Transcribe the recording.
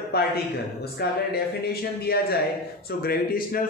Particle. उसका अगर definition दिया जाए, सो ग्रेविटेशनल।